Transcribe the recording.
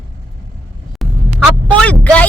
അപ്പോൾ.